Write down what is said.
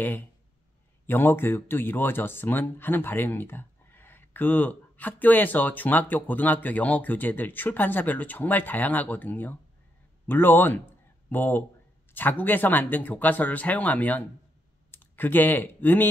영어 교육도 이루어졌으면 하는 바람입니다. 그 학교에서 중학교, 고등학교 영어 교재들 출판사별로 정말 다양하거든요. 물론 뭐 자국에서 만든 교과서를 사용하면 그게 의미